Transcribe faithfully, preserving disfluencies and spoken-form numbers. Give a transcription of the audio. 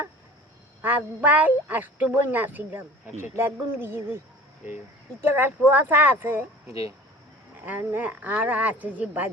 পাঁচ ভাই আষ্ট বোন আছিলাম। আচ্ছা। বেগুন গিয়ে গই। জি। ইতার কুয়াশা আছে। জি। এনে আর আছে যে।